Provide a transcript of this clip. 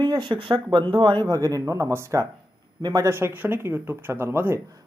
प्रिय शिक्षक बंधू आणि भगिनींनो, नमस्कार. मी माझ्या शैक्षणिक यूट्यूब चॅनलमध्ये.